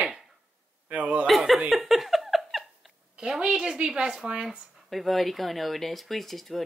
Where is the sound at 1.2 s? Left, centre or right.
Centre.